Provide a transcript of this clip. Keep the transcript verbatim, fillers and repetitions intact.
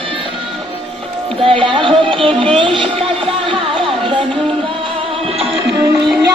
बड़ा होके देश का सहारा बनूंगा, दुनिया।